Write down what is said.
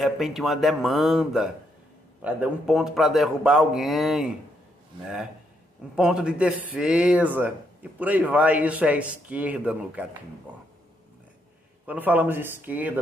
Repente uma demanda, um ponto para derrubar alguém, né? Um ponto de defesa, e por aí vai. Isso é a esquerda no Catimbó. Quando falamos esquerda